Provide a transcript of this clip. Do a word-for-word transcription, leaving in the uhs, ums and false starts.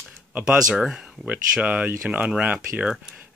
a buzzer, which uh, you can unwrap here.